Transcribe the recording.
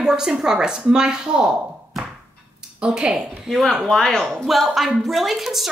Works in progress. My haul. Okay. You went wild. Well, I'm really concerned.